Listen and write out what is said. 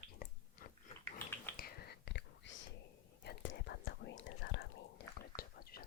그리고 혹시 현재 만나고 있는 사람이 있냐고 여쭤봐 주셨는데.